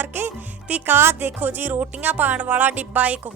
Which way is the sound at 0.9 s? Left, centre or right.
Right.